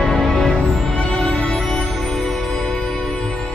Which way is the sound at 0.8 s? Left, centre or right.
Centre.